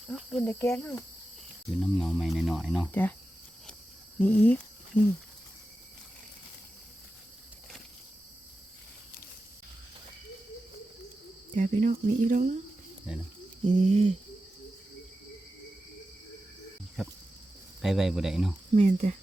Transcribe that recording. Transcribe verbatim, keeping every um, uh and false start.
เอ้ารุ่นได้แกงเฮา อยู่น้ำเงาใหม่หน่อยๆเนาะ จ้ะ นี่อีกนี่ จ้ะพี่น้องนี่อีกดอกนึง ได้นะ นี่ ครับ ไปไวบ่ได้เนาะ แม่นจ้ะ